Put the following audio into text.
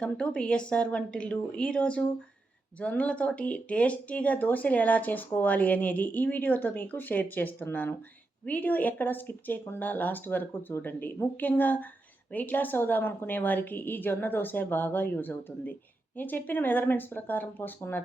Welcome to PSR వంటిల్లు. ఈరోజు జొన్నలతోటి టేస్టీగా దోశలు ఎలా చేసుకోవాలి అనేది ఈ వీడియోతో మీకు షేర్ చేస్తున్నాను. వీడియో ఎక్కడ స్కిప్ చేయకుండా లాస్ట్ వరకు చూడండి. ముఖ్యంగా వెయిట్ లాస్ అవుదామనుకునే వారికి ఈ జొన్న దోశ బాగా యూజ్ అవుతుంది. నేను చెప్పిన మెజర్మెంట్స్ ప్రకారం పోసుకున్న.